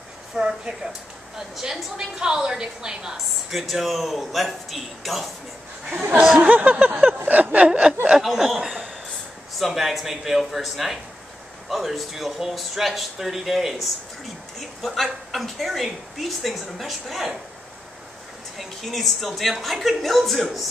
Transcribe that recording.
For our pickup. A gentleman caller to claim us. Godot, Lefty, Guffman. How long? Some bags make bail first night. Others do the whole stretch, 30 days. 30 days? But I'm carrying beach things in a mesh bag. The tankini's still damp. I could mildew.